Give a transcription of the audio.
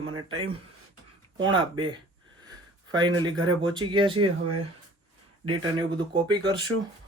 મને time 1:45. Finally ઘરે પહોંચી ગયા છીએ. હવે ડેટાને એવું બધું કોપી કરશું.